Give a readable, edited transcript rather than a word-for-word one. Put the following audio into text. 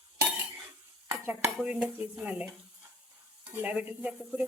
ചക്കക്കുരുവിന്റെ സീസണല്ലേ, എല്ലാ വീട്ടിലും ചക്കക്കുരു.